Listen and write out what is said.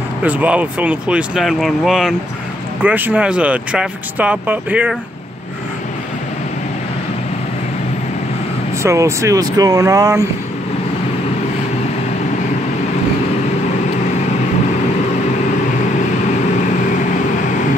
This is Bob with Film the Police 911. Gresham has a traffic stop up here. So we'll see what's going on.